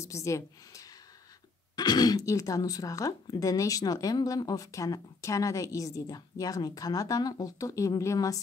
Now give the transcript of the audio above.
Бізде елтану сұрағы. The national emblem of Canada is дейді. Яғни Канаданың ұлттық эмблемасы.